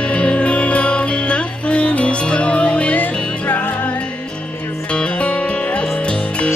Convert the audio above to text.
No, nothing is going right.